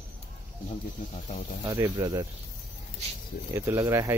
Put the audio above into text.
संभल के इसमें कांटा होता है। अरे ब्रदर, ये तो लग रहा है।